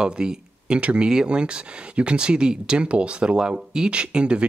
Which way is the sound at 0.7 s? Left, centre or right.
Right.